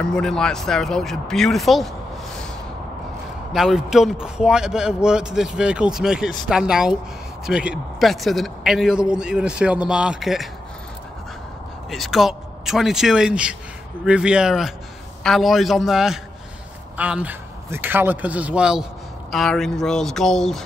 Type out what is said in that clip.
Running lights there as well, which are beautiful. Now we've done quite a bit of work to this vehicle to make it stand out, to make it better than any other one that you're going to see on the market. It's got 22-inch Riviera alloys on there, and the calipers as well are in rose gold.